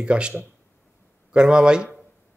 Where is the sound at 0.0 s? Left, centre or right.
Centre.